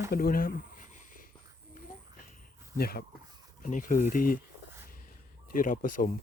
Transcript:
มาดูนะครับ เนี่ยครับ อันนี้คือที่เราผสม